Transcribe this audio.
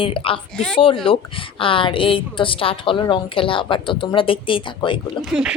Before look. আর এই তো start হলো রং খেলা আবার, তো তোমরা দেখতেই থাকো এগুলো।